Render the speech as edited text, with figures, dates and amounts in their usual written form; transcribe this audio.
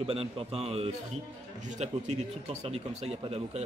Le banane plantain frit, juste à côté, il est tout le temps servi comme ça, il n'y a pas d'avocat, il n'y a